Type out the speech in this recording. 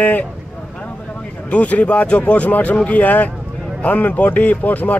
दूसरी बात जो पोस्टमार्टम की है, हम बॉडी पोस्टमार्टम।